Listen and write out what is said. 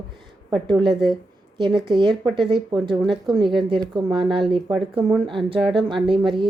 பட்டுள்ளது. எனக்கு ஏற்பட்டதைப் போன்று உனக்கும் நிகழ்ந்திருக்கும். ஆனால் நீ படுக்கும் முன் அன்றாடம் அன்னை மரியை.